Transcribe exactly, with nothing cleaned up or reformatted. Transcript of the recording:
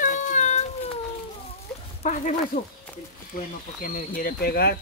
Pase, hueso. Bueno, ¿por qué me quiere pegar?